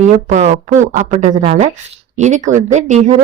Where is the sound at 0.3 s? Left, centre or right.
Right.